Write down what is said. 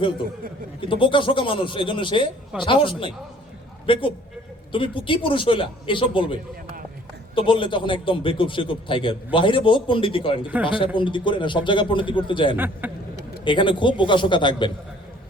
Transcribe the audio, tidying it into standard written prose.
ফেলতো, কিন্তু বোকা শোকা মানুষ, এই জন্য সে সাহস নাই, বেকুব, তুমি কি পুরুষ হইলা এসব বলবে। তো বললে তখন একদম বেকুব সেকুব থাইকে। বাইরে বহুত পণ্ডিতি করেন, কিন্তু বাসায় পণ্ডিতি করে না, সব জায়গায় পণ্ডিতি করতে যায় না। এখানে খুব বোকা শোকা থাকবেন।